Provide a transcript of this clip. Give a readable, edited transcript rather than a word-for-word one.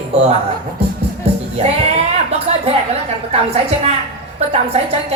เออ แซ่บบ่เคยแพ้กันแล้วกัน ประจำไสชนะ ประจำไสชนะ